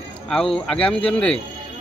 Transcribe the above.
ଆଉ ଆଗାମୀ ଦିନରେ।